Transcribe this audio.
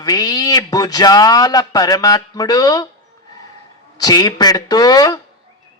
1000 భుజాల పరమాత్ముడు చేయి పెడుతూ.